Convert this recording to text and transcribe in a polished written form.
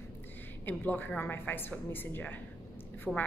And block her on my Facebook Messenger for my